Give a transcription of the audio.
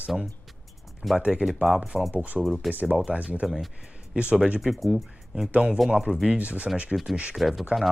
Bater aquele papo, falar um pouco sobre o PC Baltarzinho também e sobre a Deepcool. Então vamos lá pro vídeo, se você não é inscrito, inscreve no canal.